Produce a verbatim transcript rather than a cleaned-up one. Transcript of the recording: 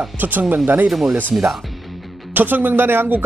초청 명단에 이름을 올렸습니다. 초청 명단에 한국